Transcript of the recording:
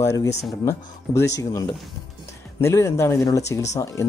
ലോകാരോഗ്യ സംഘടന ഉപദേശിക്കുന്നുണ്ട്. നിലവിൽ എന്താണ് ഇതിനുള്ള ചികിത്സ എന്ന്?